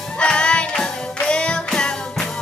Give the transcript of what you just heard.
I know that we'll have a ball.